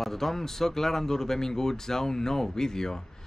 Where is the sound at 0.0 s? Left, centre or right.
Centre.